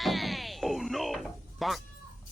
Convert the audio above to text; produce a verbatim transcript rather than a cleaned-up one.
Oh no!